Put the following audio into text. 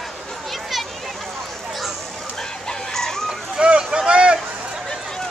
Go, come on!